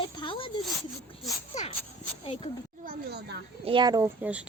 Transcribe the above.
Pała do takiego Tak. Ej, kupiłam loda. Ja również.